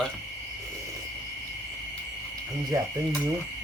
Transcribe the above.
Teng ziak teng niu.